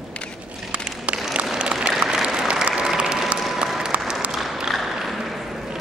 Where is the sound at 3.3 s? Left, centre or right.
Right.